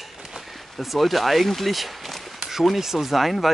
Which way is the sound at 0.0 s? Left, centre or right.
Centre.